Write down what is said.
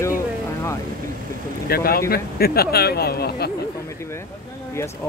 जो हाँ बिल्कुल क्या कहा आपने? वाह वाह। इन्फॉर्मेटिव है, यस।